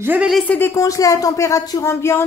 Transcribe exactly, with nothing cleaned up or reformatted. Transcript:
Je vais laisser décongeler à température ambiante.